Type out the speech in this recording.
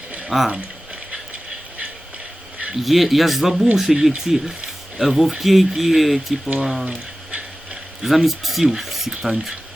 А. Є, я ж забув, що є ці вовки, які, типа, замість псів в сектантів.